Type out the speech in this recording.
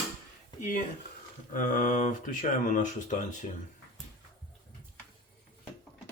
І включаємо нашу станцію.